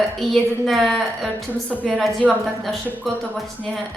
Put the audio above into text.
I jedyne, czym sobie radziłam tak na szybko, to właśnie